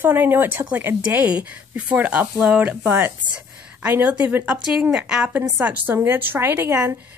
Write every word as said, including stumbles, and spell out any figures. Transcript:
Phone, I know it took like a day before to upload, but I know that they've been updating their app and such, so I'm gonna try it again.